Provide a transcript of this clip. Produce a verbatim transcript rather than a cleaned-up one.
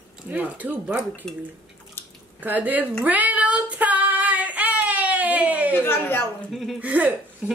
It's too barbecue. Cause it's riddle time. Hey! You got me that one.